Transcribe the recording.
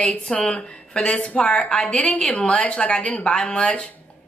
Stay tuned for this part. I didn't get much, like I didn't buy much.